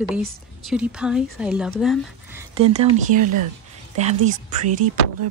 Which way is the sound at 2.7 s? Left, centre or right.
Right.